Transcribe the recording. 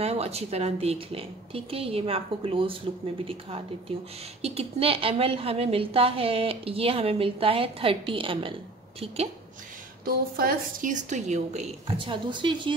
है वो अच्छी तरह देख लें, ठीक है। ये मैं आपको क्लोज लुक में भी दिखा देती हूँ। ये कितने ml हमें मिलता है, ये हमें मिलता है 30 ml, ठीक है। तो फर्स्ट चीज़ तो ये हो गई। अच्छा, दूसरी चीज़।